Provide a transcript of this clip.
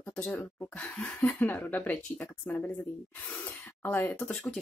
Protože půlka národa brečí, tak jsme nebyli zlí. Ale je to trošku těžké.